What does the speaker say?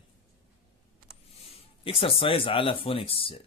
Exercise على phonics.